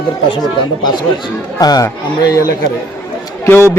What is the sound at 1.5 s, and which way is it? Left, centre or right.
Speech, left.